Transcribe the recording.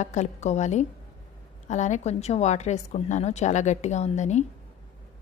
కలుపుకోవాలి. అలానే కొంచెం వాటర్ వేసుకుంటున్నాను, చాలా గట్టిగా ఉందని.